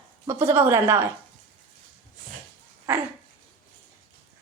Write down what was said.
बापूचा बाहुल्यानं दावाय. आणि.